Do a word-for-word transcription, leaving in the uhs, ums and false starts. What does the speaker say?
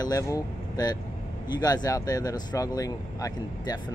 Level, but you guys out there that are struggling, I can definitely